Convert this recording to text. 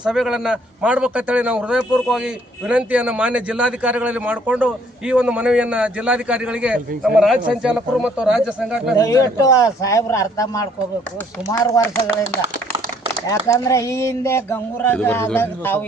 ಸಭೆಗಳನ್ನು ಮಾಡ್ಬೇಕಂತೇಳಿ ನಾವು ಹೃದಯಪೂರ್ವಕವಾಗಿ ವಿನಂತಿಯನ್ನು ಮಾನ್ಯ ಜಿಲ್ಲಾಧಿಕಾರಿಗಳಲ್ಲಿ ಮಾಡಿಕೊಂಡು ಈ ಒಂದು ಮನವಿಯನ್ನು ಜಿಲ್ಲಾಧಿಕಾರಿಗಳಿಗೆ ನಮ್ಮ ರಾಜ್ಯ ಸಂಚಾಲಕರು ಮತ್ತು ರಾಜ್ಯ ಸಂಘಟನಾ ದಯವಿಟ್ಟು ಸಾಹೇಬ್ರು ಅರ್ಥ ಮಾಡ್ಕೋಬೇಕು. ಸುಮಾರು ವರ್ಷಗಳಿಂದ, ಯಾಕಂದ್ರೆ ಈ ಹಿಂದೆ ಗಂಗೂರಾಗ ಆದಾಗ ತಾವು.